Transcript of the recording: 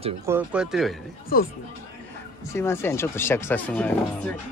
こうやってればいいね。そうですね。すいません、ちょっと試着させてもらいます。